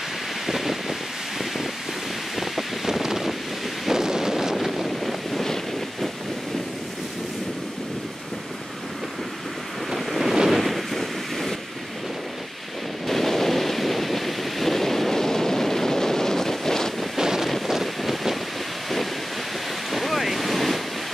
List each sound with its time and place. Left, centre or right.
0.5 s a sound: centre
2.3 s wind: centre
3.9 s wind noise: centre
4.6 s wind noise: centre
5.4 s wind noise: centre
9.9 s wind noise: centre
10.5 s a sound: centre
13.0 s waves: centre
17.2 s wind noise: centre
17.6 s wind: centre
19.9 s waves: centre